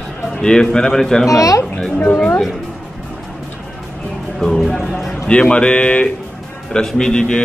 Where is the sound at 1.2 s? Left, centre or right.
Left.